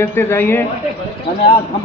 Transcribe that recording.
देखते जाइए।